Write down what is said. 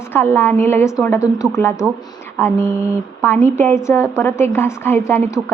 खाल्ला आणि लगेच तोंडातून थुकला तो. आणि पाणी प्यायचं, परत एक घास खायचा आणि.